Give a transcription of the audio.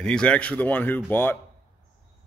And he's actually the one who bought